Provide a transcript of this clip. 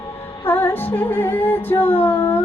আসে।